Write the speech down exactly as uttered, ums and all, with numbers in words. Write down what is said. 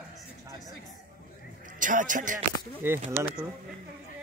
छाछठ। ए हल्ला न करो।